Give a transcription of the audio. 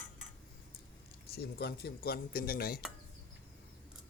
ซิมก่อน ซิมก่อน เป็นจั่งใด